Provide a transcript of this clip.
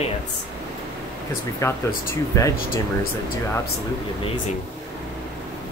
Because we've got those two veg dimmers that do absolutely amazing.